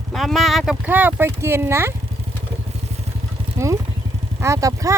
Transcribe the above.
มา มา เอากับข้าวไปกินนะ เอากับข้า